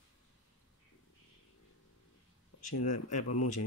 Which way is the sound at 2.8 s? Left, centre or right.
Left.